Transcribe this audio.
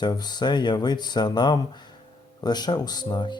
Все явиться нам лише у снах.